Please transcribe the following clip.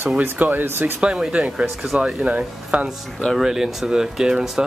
So he's got his... Explain what you're doing, Chris, because, like, you know, fans are really into the gear.